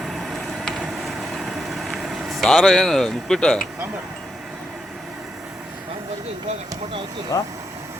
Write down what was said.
ಸಾರ ಏನು ಉಪ್ಪಿಟ್ಟ? ಸಾಂಬಾರು. ಸಾಂಬಾರ್ಗೆ ಇವಾಗ ಟೊಮೊಟೊ ಹಾಕಿ. ಹಾಂ.